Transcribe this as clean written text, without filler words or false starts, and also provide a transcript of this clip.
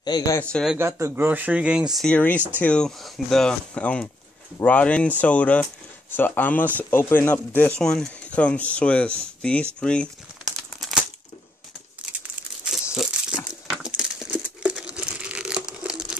Hey guys, so I got the Grossery Gang Series 2, the Rotten Soda. So I must open up this one. It comes with these three. So,